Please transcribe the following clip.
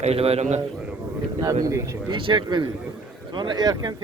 Hayırlı bayramlar. İyi çek beni. Sonra erken.